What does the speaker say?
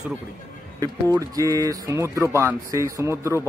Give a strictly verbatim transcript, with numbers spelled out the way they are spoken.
শুরু করি। জয়পুর যে সমুদ্র বাঁধ, সেই সমুদ্র।